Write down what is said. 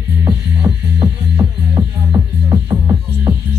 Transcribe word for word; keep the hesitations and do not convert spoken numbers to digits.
(no speech)